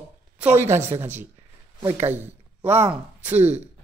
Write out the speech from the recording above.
そういう感じ、そういう感じ。もう一回。 One, two。